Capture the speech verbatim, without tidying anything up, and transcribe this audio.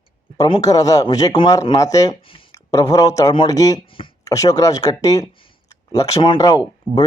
ಪ್ರಮುಖರಾದ ವಿಜಯಕುಮಾರ್ ನಾತೆ, ಪ್ರಭುರಾವ್ ತಳಮಡ್ಗಿ, ಅಶೋಕರಾಜ್ ಕಟ್ಟಿ, ಲಕ್ಷ್ಮಣರಾವ್.